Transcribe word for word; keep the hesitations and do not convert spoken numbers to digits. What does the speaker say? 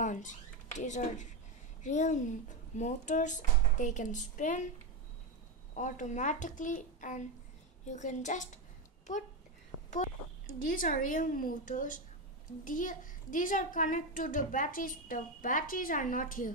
These are real motors. They can spin automatically and you can just put put these are real motors. The, these are connected to the batteries. The batteries are not here.